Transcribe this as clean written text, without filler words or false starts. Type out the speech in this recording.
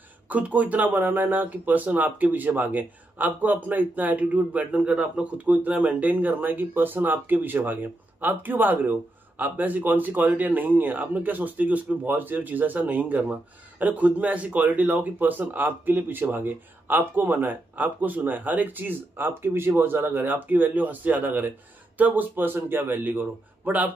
खुद को इतना बनाना है ना कि पर्सन आपके पीछे भागे। आपको अपना इतना एटीट्यूड मेंटेन करना, अपना खुद को इतना मेंटेन करना है कि पर्सन आपके पीछे भागे। आप क्यों भाग रहे हो? आप में ऐसी कौन सी क्वालिटियां नहीं है? आपने क्या सोचते हो कि उसमें बहुत सारी चीजें ऐसा नहीं करना? अरे खुद में ऐसी क्वालिटी लाओ कि पर्सन आपके लिए पीछे भागे, आपको मनाए, आपको सुनाए, हर एक चीज आपके पीछे बहुत ज्यादा करे, आपकी वैल्यू हद से ज्यादा करे, तब उस पर्सन की आप वैल्यू करो। बट आप